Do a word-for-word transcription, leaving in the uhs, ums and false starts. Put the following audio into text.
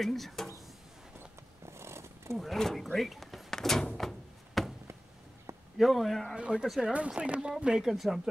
Things. Oh, that'll be great. You know, like I say, I was thinking about making something.